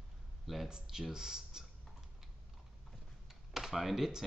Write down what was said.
Let's just find it.